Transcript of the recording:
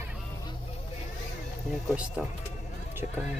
Якось так. Чекаємо.